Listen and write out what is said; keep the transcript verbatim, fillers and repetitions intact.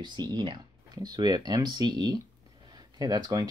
C E now. Okay, so we have M C E. Okay, that's going